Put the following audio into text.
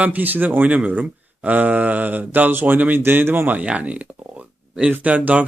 Ben PC'de oynamıyorum. Daha doğrusu oynamayı denedim ama yani herifler Dark